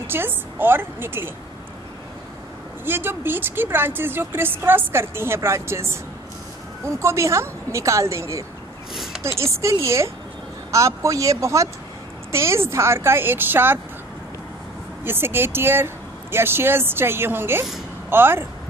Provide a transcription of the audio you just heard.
Branches और निकली। ये जो बीच की ब्रांचेस जो क्रिस क्रॉस करती हैं ब्रांचेस, उनको भी हम निकाल देंगे। तो इसके लिए आपको ये बहुत तेज़ धार का एक शार्प ये सेगेटियर या शेयर्स चाहिए होंगे और।